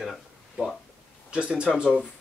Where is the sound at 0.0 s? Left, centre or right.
Centre.